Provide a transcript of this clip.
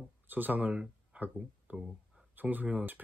수상을 하고 또 송승현.